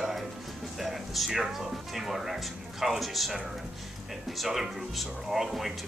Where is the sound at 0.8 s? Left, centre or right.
Centre.